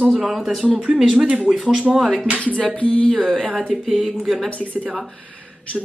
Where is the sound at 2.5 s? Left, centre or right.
Left.